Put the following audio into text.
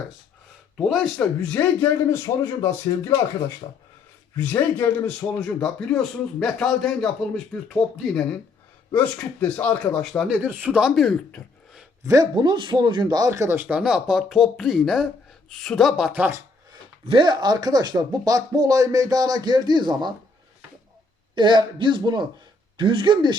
Dolayısıyla yüzey gerilimi sonucunda sevgili arkadaşlar, yüzey gerilimi sonucunda biliyorsunuz metalden yapılmış bir toplu iğnenin öz kütlesi arkadaşlar nedir? Sudan büyüktür. Ve bunun sonucunda arkadaşlar ne yapar? Toplu iğne suda batar. Ve arkadaşlar bu batma olayı meydana geldiği zaman eğer biz bunu düzgün bir